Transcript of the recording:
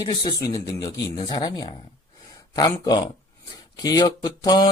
시를 쓸 수 있는 능력이 있는 사람이야. 다음 거. 기역부터.